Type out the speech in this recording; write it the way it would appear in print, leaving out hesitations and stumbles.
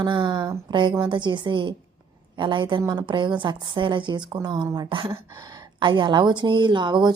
మన ప్రయోగం అంతా చేసి ఎలా అయితే మన ప్రయోగం సక్సెస్ అయ్యేలా చేసుకున్నాం అనమాట. అవి ఎలా వచ్చినాయి, లావుగా.